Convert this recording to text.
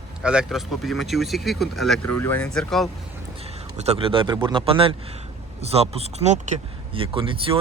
Електросклопідіймачі усіх вікон, електрорегулювання дзеркал. Ось так виглядає приборна панель, запуск кнопки, є кондиціонер.